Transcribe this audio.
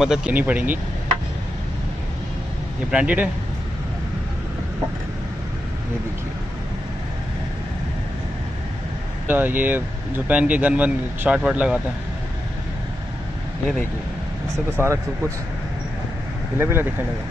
मदद करनी पड़ेगी। ये ब्रांडेड है, ये देखिए। तो ये जो पहन के gun one short वार्ट लगाते हैं, ये देखिए, इससे तो सारा सब कुछ पीला पीला दिखने लगा।